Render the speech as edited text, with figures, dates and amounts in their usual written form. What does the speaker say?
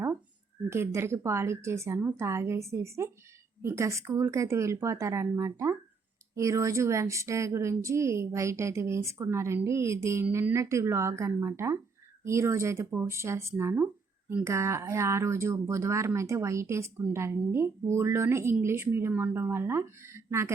ఇంక ఇద్దరికి పాలు ఇచ్చేసాను, తాగేసేసి ఇక స్కూల్కి అయితే వెళ్ళిపోతారనమాట. ఈరోజు వెన్స్డే గురించి వైట్ అయితే వేసుకున్నారండి. ఇది నిన్నటి వ్లాగ్ అనమాట, ఈరోజు అయితే పోస్ట్ చేస్తున్నాను. ఇంకా ఆ రోజు బుధవారం అయితే వైట్ వేసుకుంటారండి. ఊళ్ళోనే ఇంగ్లీష్ మీడియం ఉండడం వల్ల నాకు.